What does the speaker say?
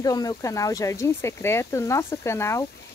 Ao meu canal Jardim Secreto, nosso canal.